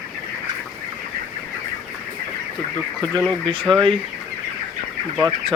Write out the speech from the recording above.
তো দুঃখজনক বিষয়, বাচ্চা।